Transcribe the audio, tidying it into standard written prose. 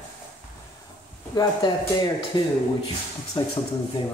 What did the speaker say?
Got that there too, which looks like something that they were.